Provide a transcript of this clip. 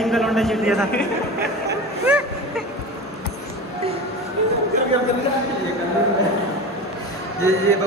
का लौंडा चीट दिया था। ये।